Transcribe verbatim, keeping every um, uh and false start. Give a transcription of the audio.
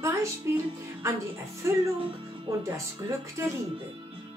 Beispiel an die Erfüllung und das Glück der Liebe.